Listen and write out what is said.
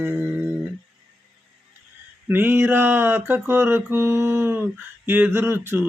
నీరాక కొరకు ఎదురు.